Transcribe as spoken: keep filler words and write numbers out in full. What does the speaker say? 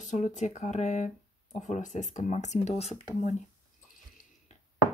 Soluție care o folosesc în maxim două săptămâni.